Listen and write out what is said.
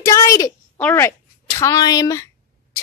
Died! Alright, time.